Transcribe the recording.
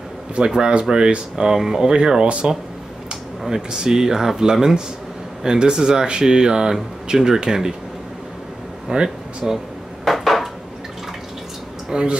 With like raspberries. Over here also, you can see I have lemons, and this is actually ginger candy. Alright, so I'm just